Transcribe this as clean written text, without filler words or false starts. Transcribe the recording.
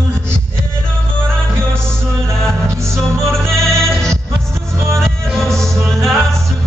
El lobo rabioso la quiso morder, mas Dios poderoso la.